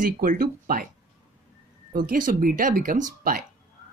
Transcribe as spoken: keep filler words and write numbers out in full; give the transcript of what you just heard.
Equal to pi. Okay, so beta becomes pi.